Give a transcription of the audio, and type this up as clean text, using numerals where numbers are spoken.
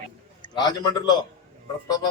రాజమండ్రిలో ప్రప్రథమ.